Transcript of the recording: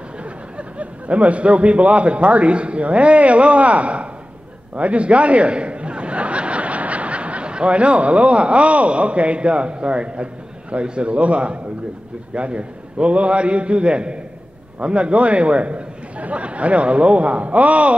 That must throw people off at parties. You know, hey, aloha. I just got here. Oh, I know, aloha. Oh, okay, duh. Sorry. I thought you said aloha. I just got here. Well, aloha to you too then. I'm not going anywhere. I know, aloha. Oh,